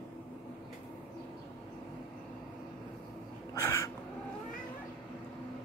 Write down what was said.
(no speech)